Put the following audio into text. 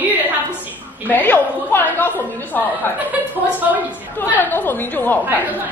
月他不行。没有，《灌篮高手》明明就超好看。多久以前？对，《灌篮高手》明明就很好看。